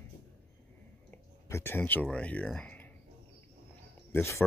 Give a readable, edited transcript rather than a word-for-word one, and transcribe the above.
Potential right here. This